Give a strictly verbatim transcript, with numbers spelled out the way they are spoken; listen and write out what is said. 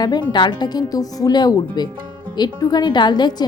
ডালটা কিন্তু ফুলে উঠবে। একটুখানি ডাল দেখছেন।